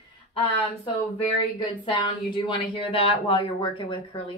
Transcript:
So very good sound. You do want to hear that while you're working with curly